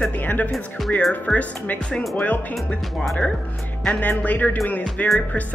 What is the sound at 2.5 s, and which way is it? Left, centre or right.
Speech, centre.